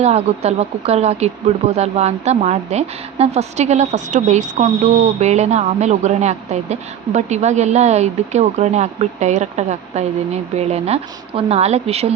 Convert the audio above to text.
ಆಗುತ್ತಲ್ವ, ಕುಕ್ಕರ್ಗೆ ಹಾಕಿ ಇಟ್ಬಿಡ್ಬೋದಲ್ವ ಅಂತ ಮಾಡಿದೆ. ನಾನು ಫಸ್ಟಿಗೆಲ್ಲ ಫಸ್ಟು ಬೇಯಿಸ್ಕೊಂಡು ಬೇಳೆನ ಆಮೇಲೆ ಒಗ್ಗರಣೆ ಹಾಕ್ತಾಯಿದ್ದೆ. ಬಟ್ ಇವಾಗೆಲ್ಲ ಇದಕ್ಕೆ ಒಗ್ಗರಣೆ ಹಾಕ್ಬಿಟ್ಟು ಡೈರೆಕ್ಟಾಗಿ ಹಾಕ್ತಾಯಿದ್ದೀನಿ ಬೇಳೆನ. ಒಂದು 4 ವಿಷಲ್.